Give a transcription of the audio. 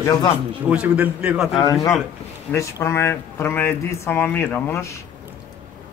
Jellzan. U që ku del letra aty. A, ngam, veç për me e di sa ma mirë, a mundesh?